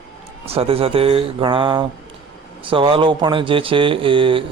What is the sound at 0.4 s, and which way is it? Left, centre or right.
Speech, right.